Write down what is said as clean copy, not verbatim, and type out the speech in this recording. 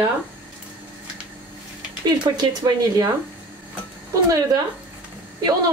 Bir paket vanilya. Bunları da bir 10.